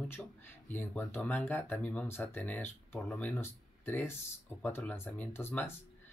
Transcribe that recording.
Mucho. Y en cuanto a manga, también vamos a tener por lo menos 3 o 4 lanzamientos más.